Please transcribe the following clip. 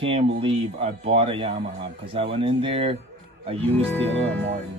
Can't believe I bought a Yamaha because I went in there, I used Taylor and Martin.